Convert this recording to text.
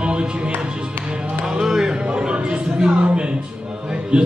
Lift your hands just a minute. Hallelujah. Just a few more minutes. Just